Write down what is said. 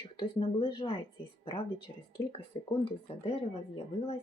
Що хтось наближається, і справді через кілька секунд із-за дерева з'явилась.